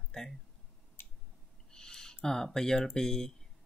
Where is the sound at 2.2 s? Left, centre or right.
Centre.